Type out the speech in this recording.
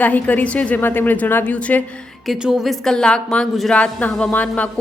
આગાહી કરી છે, જેમાં તેમણે જણાવ્યું છે કે 24 કલાકમાં ગુજરાતના હવામાનમાં.